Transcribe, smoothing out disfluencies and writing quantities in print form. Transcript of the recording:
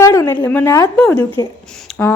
પાડું ને એટલે મને હાથ બહુ દુખે.